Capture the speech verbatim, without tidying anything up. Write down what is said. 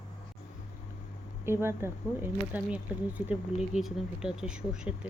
এবার দেখো, এর মধ্যে আমি একটা জিনিস দিতে ভুলে গিয়েছিলাম, সেটা হচ্ছে সর্ষের তেল।